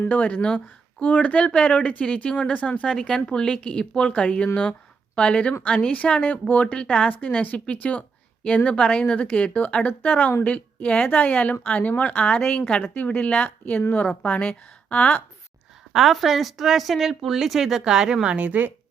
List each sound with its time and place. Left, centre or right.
0.1 s a woman's voice: left
0.4 s speech: centre
1.0 s a woman's voice: left
3.0 s a woman's voice: centre; by 6.7 s left
6.7 s a woman's voice: centre
7.1 s a woman's voice: left
12.8 s a woman's voice: left
15.9 s speech: centre; by 18.7 s right